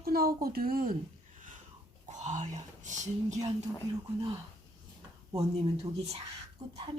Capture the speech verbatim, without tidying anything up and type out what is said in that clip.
나오거든. 과연 신기한 독이로구나. 원님은 독이 자꾸 탐이.